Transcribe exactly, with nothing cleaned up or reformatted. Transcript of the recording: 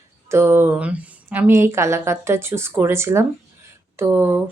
তো আমি এই কালাকাঁদটা চুজ করেছিলাম। তো।